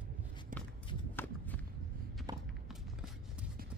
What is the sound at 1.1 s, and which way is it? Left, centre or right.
Walk, centre.